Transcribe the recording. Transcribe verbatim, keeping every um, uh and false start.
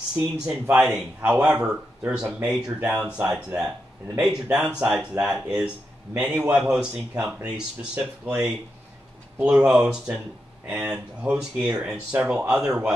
Seems inviting. However, there's a major downside to that. And the major downside to that is many web hosting companies, specifically Bluehost and, and HostGator and several other web